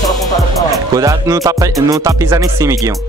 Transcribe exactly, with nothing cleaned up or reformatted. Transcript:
Cuidado, não tá, não tá pisando em cima, Guinho.